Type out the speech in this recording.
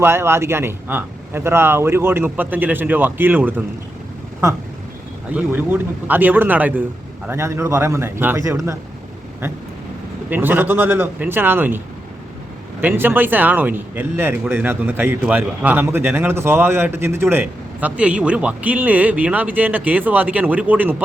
വാദിക്കാനേ എത്ര 1 കോടി 35 ലക്ഷം രൂപ വക്കീലിന് കൊടുത്തു. ഈ 1 കോടി 30 അത് എവിടെ നടാ ഇത്? അതാ ഞാൻ നിന്നോട് പറയാൻ വന്നേ. ഈ പൈസ എവിടുന്ന? പെൻഷൻ അല്ലല്ലോ. പെൻഷൻ ആണോ ഇനി? പെൻഷൻ പൈസ ആണോ ഇനി? എല്ലാരും കൂടെ ഇതിനകത്തൊന്ന് കൈയിട്ട് വാരുക. നമുക്ക് ജനങ്ങൾക്ക് സ്വാഭാവികമായിട്ട് ചിന്തിച്ചൂടെ? സത്യം, ഈ ഒരു വക്കീലിന് വീണ വിജയന്റെ കേസ് വാദിക്കാൻ 1 കോടി.